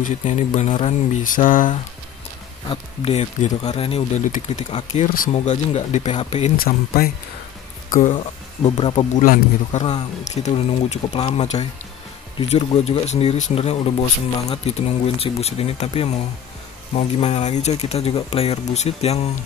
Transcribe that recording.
Bushitnya ini beneran bisa update gitu, karena ini udah detik-detik akhir. Semoga aja nggak di PHP-in sampai ke beberapa bulan gitu, karena kita udah nunggu cukup lama coy. Jujur gue juga sendiri sebenarnya udah bosen banget gitu nungguin si Bussid ini, tapi ya mau gimana lagi coy, kita juga player Bussid yang